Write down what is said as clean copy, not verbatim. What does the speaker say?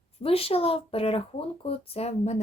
Вишила в перерахунку це в мене.